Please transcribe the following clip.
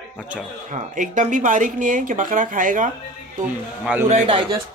अच्छा। हाँ, एकदम भी बारीक नहीं है कि बकरा खाएगा तो पूरा ही मालूम नहीं पड़ा। डाइजेस्ट।